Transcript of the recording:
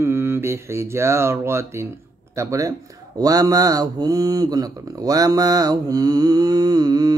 বিহিজারাতিন। তারপরে ওয়ামা হুম গুণ করবেন, ওয়ামা হুম।